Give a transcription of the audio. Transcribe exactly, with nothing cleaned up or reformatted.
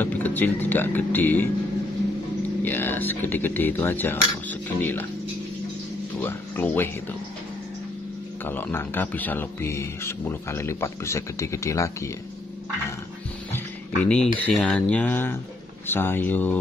Lebih kecil, tidak gede ya, segede-gede itu aja, seginilah buah kluwih itu. Kalau nangka bisa lebih sepuluh kali lipat, bisa gede-gede lagi ya. Nah, ini isiannya sayur.